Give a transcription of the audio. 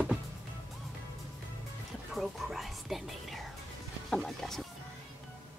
The procrastinator. I'm like this.